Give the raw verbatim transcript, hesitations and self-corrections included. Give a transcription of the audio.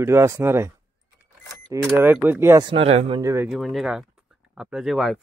Video असणार आहे ती जरा एक वेगळी असणार आहे. म्हणजे वेगळी म्हणजे काय, आपलं जे वायफाय.